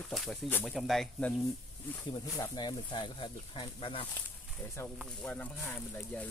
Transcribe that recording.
Tiếp tục và sử dụng ở trong đây, nên khi mình thiết lập này mình xài có thể được 2-3 năm, để sau qua năm thứ hai mình lại dời.